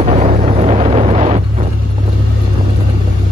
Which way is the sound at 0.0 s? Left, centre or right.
Centre.